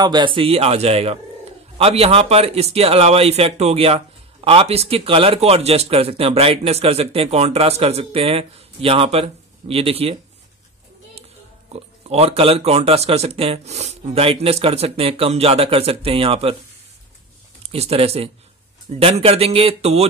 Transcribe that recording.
वैसे ही आ जाएगा। अब यहां पर इसके अलावा इफेक्ट हो गया, आप इसके कलर को एडजस्ट कर सकते हैं, ब्राइटनेस कर सकते हैं, कॉन्ट्रास्ट कर सकते हैं। यहां पर ये देखिए, और कलर कॉन्ट्रास्ट कर सकते हैं, ब्राइटनेस कर सकते हैं, कम ज्यादा कर सकते हैं। यहां पर इस तरह से डन कर देंगे तो वो।